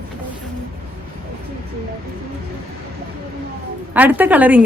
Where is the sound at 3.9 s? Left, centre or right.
Centre.